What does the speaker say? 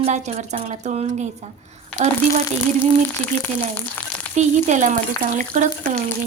आचेवर चांगला तळून घ्यायचा. अर्धी वाटी हिरवी मिरची घेतलेली आहे, तीही तेलामध्ये चांगले कडक तळून घ्यायची.